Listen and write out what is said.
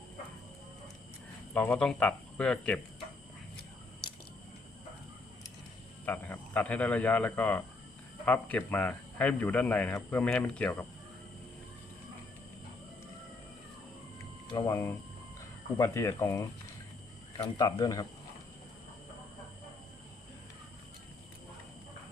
เราก็ต้องตัดเพื่อเก็บ ตัดนะครับ ตัดให้ได้ระยะแล้วก็ พับเก็บมาให้อยู่ด้านในนะครับ เพื่อไม่ให้มันเกี่ยวกับ ระวัง อุบัติเหตุของ การตัดด้วยนะครับ